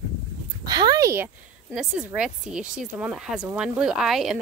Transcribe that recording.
Hi! And this is Ritzy. She's the one that has one blue eye and